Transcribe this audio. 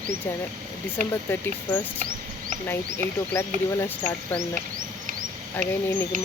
December 31st night 8 o'clock Girivalam start பண்ணேன். Again இன்றைக்கி.